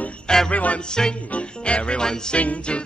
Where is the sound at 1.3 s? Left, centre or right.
Left.